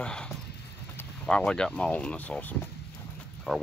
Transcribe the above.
Finally got my own. That's awesome. Or